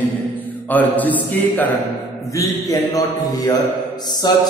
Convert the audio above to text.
है और जिसके कारण we can not hear such.